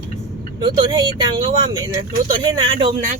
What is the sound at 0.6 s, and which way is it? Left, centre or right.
Speech, centre.